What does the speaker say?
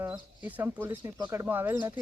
ઈસમ પોલીસની પકડમાં આવેલ નથી.